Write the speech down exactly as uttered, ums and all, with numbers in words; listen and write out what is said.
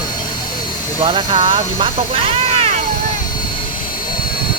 เรียบร้อยแล้วครับหิมะตกแล้ว